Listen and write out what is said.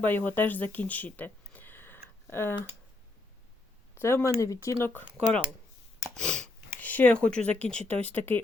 Його теж закінчити. Це в мене відтінок Корал. Ще я хочу закінчити ось такий.